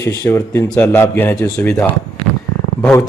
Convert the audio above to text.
शिष्यवृत्तींचा लाभ घेण्याची सुविधा. भौतिक.